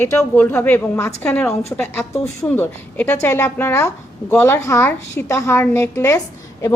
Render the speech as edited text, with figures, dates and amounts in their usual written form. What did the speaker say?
এটাও গোল্ড হবে এবং মাঝখানের অংশটা এত সুন্দর। এটা চাইলে আপনারা গলার হার, সীতাহার, নেকলেস এবং